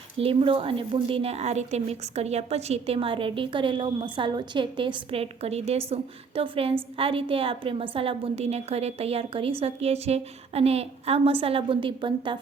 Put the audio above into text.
લીમડો અને બુંદીને આ રીતે મિક્સ કર્યા પછી તેમાં રેડી કરેલો મસાલો છે તે સ્પ્રેડ કરી દેશું. તો ફ્રેન્ડ્સ, આ રીતે આપણે મસાલા બુંદીને ઘરે તૈયાર કરી શકીએ છીએ અને આ મસાલા બુંદી બનતા.